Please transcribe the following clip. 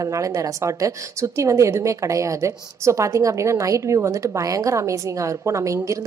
இந்த ரெசார்ட்டு சுற்றி வந்து எதுவுமே கிடையாது. ஸோ பார்த்தீங்க அப்படின்னா நைட் வியூ வந்துட்டு பயங்கர அமேசிங்காக இருக்கும். நம்ம இங்கிருந்து.